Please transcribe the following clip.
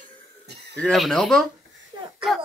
You're gonna have an elbow? No.